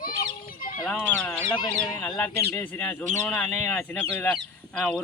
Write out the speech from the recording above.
எல்லாம் நல்ல பையன், நல்லாத்தையும் பேசுகிறேன். சொன்னோன்னு அண்ணே நான் சின்ன பையில ஒரு.